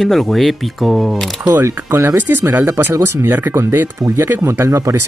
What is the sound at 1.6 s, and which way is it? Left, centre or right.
Speech, right.